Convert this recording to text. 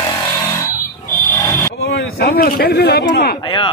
అయ్యా.